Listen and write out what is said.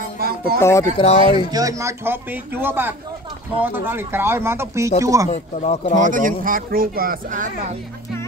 ទៅតពីក្រោយ ជើញមកឈរពីរជួរបាទឈរទៅដល់ពីក្រោយមកទៅពីរជួរ ទៅដល់ក្រោយ ឈរទៅយើងថតរូបស្អាតបាទ។